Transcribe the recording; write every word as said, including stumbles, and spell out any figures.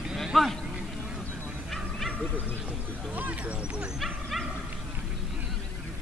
Vai!